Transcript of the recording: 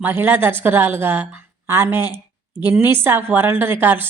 మహిళా దర్శకురాలుగా ఆమె Guinness of world records.